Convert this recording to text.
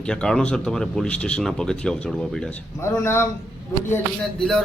કયા કારણોસર તમારે પોલીસ સ્ટેશનના પગથિયાઓ ચડવા પડ્યા છે? મારું નામ ડોડિયા જુનેદ દિલાવર.